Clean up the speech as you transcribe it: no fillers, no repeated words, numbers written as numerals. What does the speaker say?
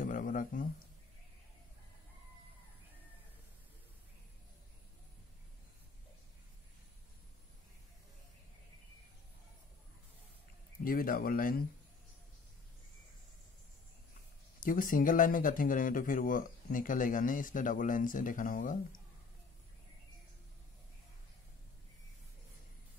बराबर रखना। ये भी डबल लाइन, क्योंकि सिंगल लाइन में कटिंग करेंगे तो फिर वो निकलेगा नहीं, इसलिए डबल लाइन से दिखाना होगा।